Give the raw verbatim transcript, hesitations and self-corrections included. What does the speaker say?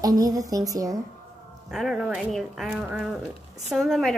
Any of the things here? I don't know any of, I don't, I don't, some of them I don't.